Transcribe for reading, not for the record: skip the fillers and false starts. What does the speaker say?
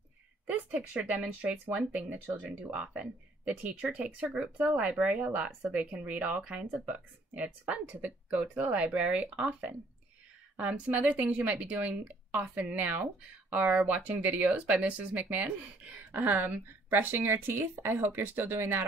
This picture demonstrates one thing the children do often. The teacher takes her group to the library a lot so they can read all kinds of books. It's fun to go to the library often. Some other things you might be doing often now are watching videos by Mrs. McMahon, brushing your teeth. I hope you're still doing that.